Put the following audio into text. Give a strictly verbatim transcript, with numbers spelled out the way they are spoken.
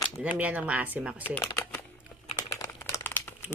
Dinamihan ng maasim kasi.